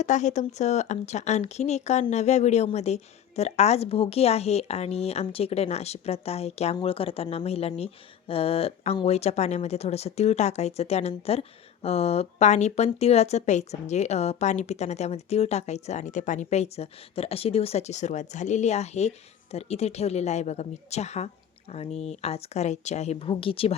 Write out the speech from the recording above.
आहे तुमचं आमच्या आणखीन एका नव्या व्हिडिओमध्ये. तर आज भोगी आहे आणि आमच्या इकडे ना अशी प्रथा आहे की आंघोळ करताना महिलांनी आंघोळीच्या पाण्यामध्ये थोडंसं तीळ टाकायचं, त्यानंतर पाणी पण तिळाचं प्यायचं, म्हणजे पाणी पिताना त्यामध्ये तीळ टाकायचं आणि ते पाणी प्यायचं. तर अशी दिवसाची सुरुवात झालेली आहे. तर इथे ठेवलेला आहे बघा मी चहा आणि आज करायची आहे भोगीची.